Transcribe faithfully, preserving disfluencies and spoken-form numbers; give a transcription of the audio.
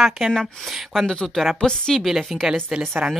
Quando tutto era possibile, Finché le stelle saranno.